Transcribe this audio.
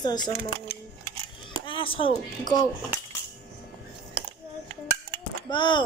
So annoying. Asshole, go. Bro.